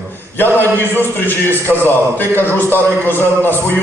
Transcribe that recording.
Я на одній зустрічі сказав: ти, кажу, старий козел, на свою.